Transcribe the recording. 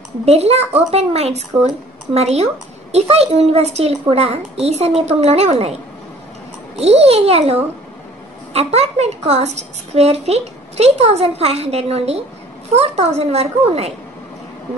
Birla open mind school మరియు if I యూనివర్సిటీలు కూడా ఈ సమీపంలోనే ఉన్నాయి. ఈ ఏరియాలో apartment cost square feet 3500 నుండి 4000 వరకు ఉన్నాయి.